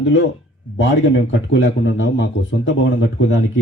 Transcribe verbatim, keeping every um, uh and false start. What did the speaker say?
అందులో బాడిగ మేము కట్టుకోలేకుండా ఉన్నాము. మాకు సొంత భవనం కట్టుకోవడానికి.